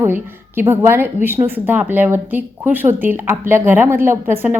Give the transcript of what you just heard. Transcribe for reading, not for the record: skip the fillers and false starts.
होईल की भगवान विष्णूसुद्धा आपल्यावरती खुश होतील, आपल्या घरामधलं प्रसन्न.